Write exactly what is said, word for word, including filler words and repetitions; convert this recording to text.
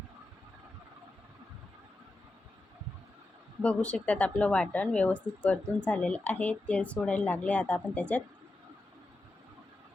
बघू शकतात आपलं वाटण व्यवस्थित परतून झालेलं आहे, तेल सोडायला लागले. आता आपण त्याच्यात.